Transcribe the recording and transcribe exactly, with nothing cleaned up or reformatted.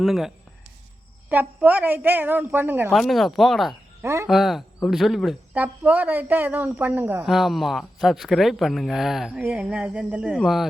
பண்ணுங்க. தப்போ ரைட்டோ ஏதோ ஒன்று பண்ணுங்க. பண்ணுங்க போங்கடா. ஆ? ஆ, அப்படி சொல்லிவிடு. தப்போ ரைட்டோ ஏதோ ஒன்று பண்ணுங்க. ஆமாம், சப்ஸ்கிரைப் பண்ணுங்க. ஐயோ, என்ன செந்தில்.